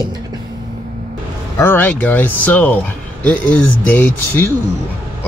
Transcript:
Alright guys, so it is day 2.